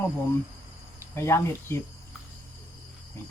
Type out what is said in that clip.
ของผม พยายามเฮ็ดคลิป ให้